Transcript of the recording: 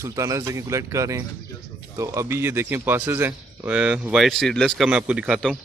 सुल्ताना देखें कलेक्ट कर रहे हैं। तो अभी ये देखें पासेस हैं वाइट सीडलेस का, मैं आपको दिखाता हूँ।